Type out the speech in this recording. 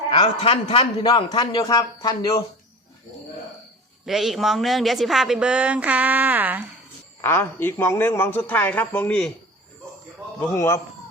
เอาท่านพี่น้องท่านอยู่ครับ ท่านอยู่ เหลืออีกหมองนึงเดี๋ยวสิพาไปเบิงค่ะ เอาอีกหมองหนึงหมองสุดท้ายครับหมองนี้บ่หัวา